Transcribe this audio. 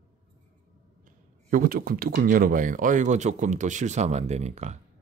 요거 조금 뚜껑 열어봐요. 이거 조금 또 실수하면 안 되니까.